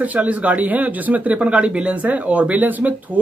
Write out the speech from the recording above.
40 गाड़ी है, जिसमें 53 गाड़ी बैलेंस है और बैलेंस में